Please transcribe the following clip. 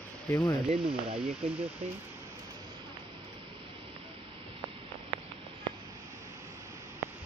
ఏమో. అదేంది మరి, అవి ఎక్కడి నుంచి వస్తాయి?